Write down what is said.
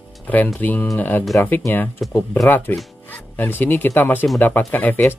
Rendering grafiknya cukup berat cuy. Dan di sini kita masih mendapatkan FPS.